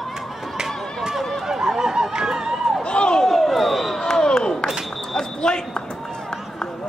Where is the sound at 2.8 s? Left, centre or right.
Left.